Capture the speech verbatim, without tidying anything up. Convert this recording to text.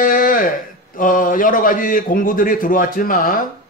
어, 여러 가지 공구들이 들어왔지만.